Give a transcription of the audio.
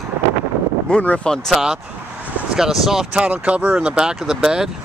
Moonroof on top. It's got a soft tonneau cover in the back of the bed.